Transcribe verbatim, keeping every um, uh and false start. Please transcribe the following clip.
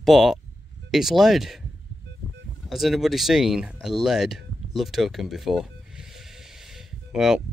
But it's lead. Has anybody seen a lead love token before? Well,